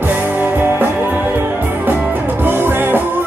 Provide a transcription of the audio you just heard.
때 노래.